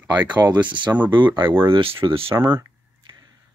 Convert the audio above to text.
I call this a summer boot. I wear this for the summer.